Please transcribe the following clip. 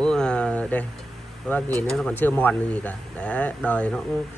Đây các bác nhìn nó còn chưa mòn gì cả. Đấy, đời nó cũng.